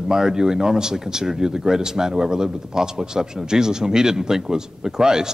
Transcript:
Admired you enormously, considered you the greatest man who ever lived, with the possible exception of Jesus, whom he didn't think was the Christ.